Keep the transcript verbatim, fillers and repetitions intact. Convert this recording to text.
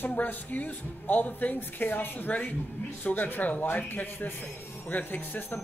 Some rescues, all the things, chaos is ready. So we're gonna try to live catch this. We're gonna take system.